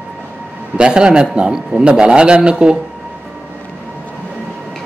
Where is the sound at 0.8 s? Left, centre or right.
Centre.